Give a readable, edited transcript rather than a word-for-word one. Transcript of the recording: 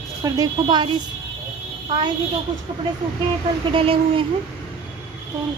पर देखो बारिश आएगी तो कुछ कपड़े सूखे हैं, कल के डले हुए हैं, तो।